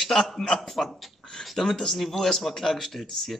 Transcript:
Starken Anfang, damit das Niveau erstmal klargestellt ist hier.